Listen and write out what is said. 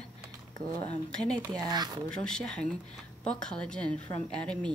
Kuv qhia nej tias kuv zoo siab heev pob collagen from Atomy.